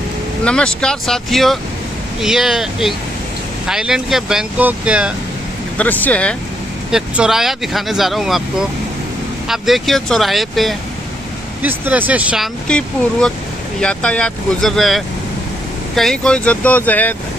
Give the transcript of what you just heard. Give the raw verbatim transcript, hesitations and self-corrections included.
नमस्कार साथियों, ये एक थाईलैंड के बैंकॉक के दृश्य है। एक चौराहा दिखाने जा रहा हूँ आपको। आप देखिए चौराहे पे किस तरह से शांतिपूर्वक यातायात गुजर रहे हैं, कहीं कोई जद्दोजहद।